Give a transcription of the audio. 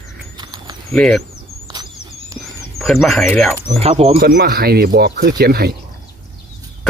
เลขเพิ่นมาให้แล้ว ครับผม เพิ่นมาให้นี่บอกคือเขียนให้